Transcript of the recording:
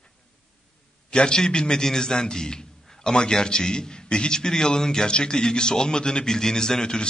Gerçeği bilmediğinizden değil ama gerçeği ve hiçbir yalanın gerçekle ilgisi olmadığını bildiğinizden ötürü.